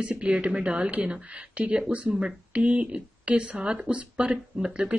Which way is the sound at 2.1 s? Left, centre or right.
Centre.